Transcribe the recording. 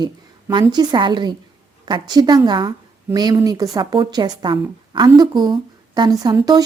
మంచి శాలరీ, ఖచ్చితంగా మేము నీకు సపోర్ట్ చేస్తాము. అందుకు తను.